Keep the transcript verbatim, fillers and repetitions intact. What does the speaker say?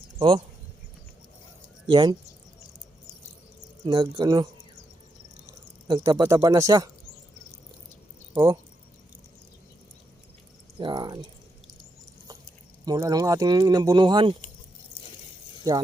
Oh. Yan. Nag ano, nagtaba-taba na siya. Oh. Yan. Mula nung ating inabunuhan. Yan.